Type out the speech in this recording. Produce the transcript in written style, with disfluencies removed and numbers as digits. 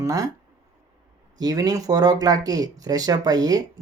Evening 4 ఓ క్లాక్కి fresh up అయ్యి.